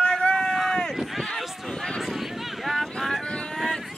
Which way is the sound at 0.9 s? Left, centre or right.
Centre.